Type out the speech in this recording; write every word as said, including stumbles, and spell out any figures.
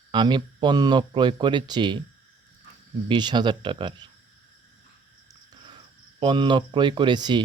আমি পণ্য ক্রয় করেছি বিশ হাজার টাকার। পণ্য ক্রয় করেছি।